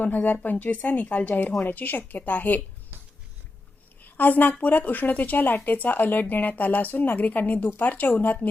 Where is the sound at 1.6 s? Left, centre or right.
Left.